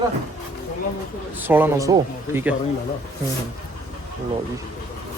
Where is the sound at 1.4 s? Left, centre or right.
Centre.